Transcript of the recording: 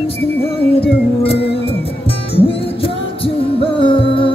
The night away. We drunk too much.